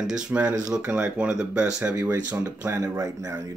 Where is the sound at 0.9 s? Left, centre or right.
Right.